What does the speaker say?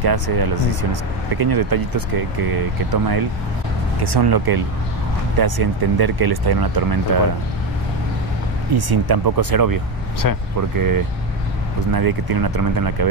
Que hace, a las decisiones, pequeños detallitos que toma él, que son lo que él te hace entender que él está en una tormenta y sin tampoco ser obvio. Sí. Porque pues nadie que tiene una tormenta en la cabeza.